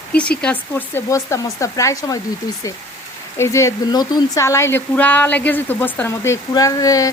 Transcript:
কৃষিকাজ করছে, বস্তা মস্তা প্রায় সময় ধুইতেছে। এই যে নতুন চালাইলে কুড়া লেগে যেত বস্তার মধ্যে, কুড়ার।